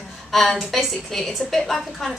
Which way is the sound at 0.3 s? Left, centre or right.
Centre.